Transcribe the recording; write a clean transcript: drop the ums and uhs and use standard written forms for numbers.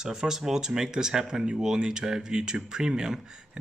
So first of all, to make this happen, you will need to have YouTube Premium.